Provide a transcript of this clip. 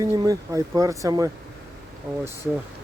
Синіми айперцями. Ось.